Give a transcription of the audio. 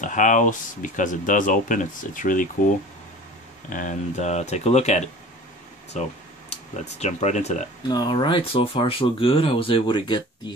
The house, because it does open. It's really cool. And take a look at it. So let's jump right into that. All right, so far so good. I was able to get the